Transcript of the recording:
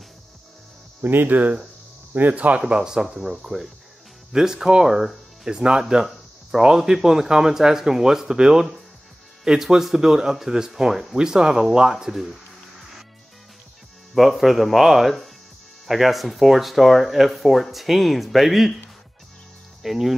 We need to talk about something real quick. This car is not done. For all the people in the comments asking what's the build, it's what's the build up to this point. We still have a lot to do. But for the mod, I got some Forgestar F14s, baby. And you